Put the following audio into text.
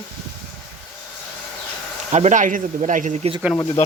আর বেটা আইসেছে তো, বেটা আইসেছে কিছুক্ষণের মধ্যে। 10।